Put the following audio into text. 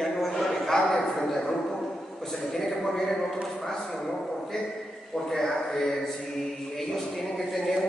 Ya no es manejable frente al grupo, pues se le tiene que poner en otro espacio, ¿no? ¿Por qué? Porque si ellos tienen que tener